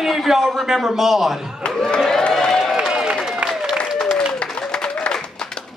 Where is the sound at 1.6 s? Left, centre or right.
Left.